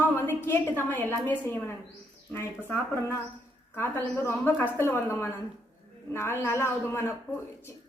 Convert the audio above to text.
வந்து கேட்டு தாம்மா எல்லாமே செய்வேன். நான் இப்போ சாப்பிட்றேன்னா காத்தாலேருந்து ரொம்ப கஷ்டத்தில் வந்தோம்மா. நான் 4 நாள் ஆகுதும்மா. நான் பூ.